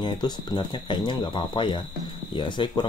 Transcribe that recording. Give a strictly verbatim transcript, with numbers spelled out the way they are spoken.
Itu sebenarnya kayaknya nggak apa-apa ya. Ya saya kurang.